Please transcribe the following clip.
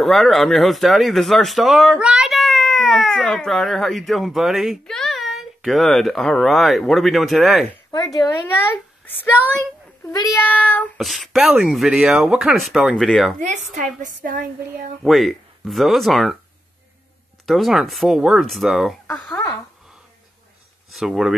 Ryder. I'm your host, Daddy. This is our star, Ryder! What's up, Ryder? How you doing, buddy? Good. Good. All right. What are we doing today? We're doing a spelling video. A spelling video? What kind of spelling video? This type of spelling video. Wait, those aren't full words, though. Uh-huh. So what are we